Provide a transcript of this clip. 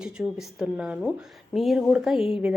చూపిస్తున్నాను. మీరు కూడా ఈ విధంగా.